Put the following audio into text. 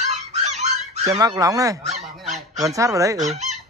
Chân mắc nóng này. Gần sát vào đấy, ừ.